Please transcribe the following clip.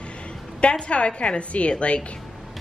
That's how I kind of see it. Like,